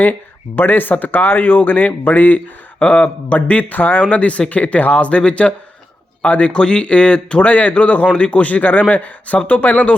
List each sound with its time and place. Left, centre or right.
0.0 s speech: left
2.8 s speech: left
4.0 s speech: left